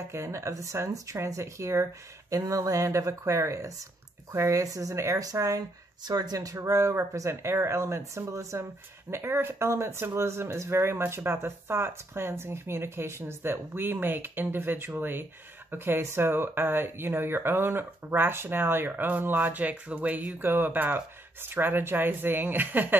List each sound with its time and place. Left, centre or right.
0.1 s speech: right
6.0 s speech: right